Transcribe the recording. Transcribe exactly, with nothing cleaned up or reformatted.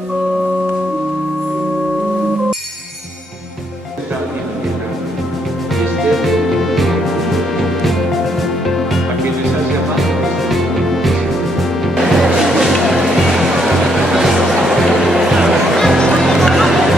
Y Milena y Esther a quienes has llamado.